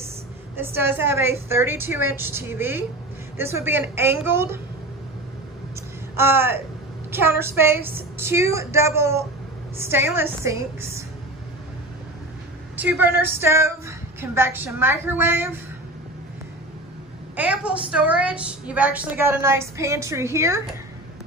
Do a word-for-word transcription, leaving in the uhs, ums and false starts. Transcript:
This does have a thirty-two inch T V. This would be an angled, uh, counter space, two double stainless sinks, two burner stove, convection microwave, ample storage. You've actually got a nice pantry here.